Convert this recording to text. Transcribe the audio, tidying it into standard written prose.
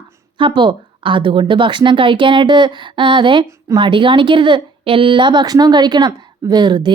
അപ്പോൾ അതുകൊണ്ട് ഭക്ഷണം കഴിക്കാനായിട്ട് അതെ മടി കാണിക്കരുത്. എല്ലാ ഭക്ഷണവും കഴിക്കണം. വെറുതെ.